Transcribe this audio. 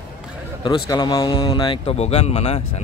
Terus kalau mau naik tobogan mana? Sana.